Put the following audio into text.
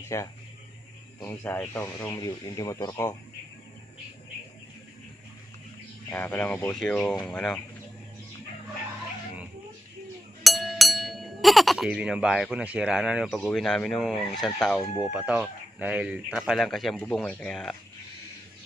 Siya. Itong isa, ito yung motor ko. Kaya pala mabos yung ano. TV ng bahay ko nasira na yung pag-uwi namin nung isang taon, buo pa to. Dahil trapa lang kasi ang bubong eh, kaya.